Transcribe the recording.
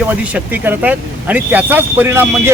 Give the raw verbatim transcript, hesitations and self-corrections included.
शक्ती करत आहेत आणि त्याचाच परिणाम म्हणजे.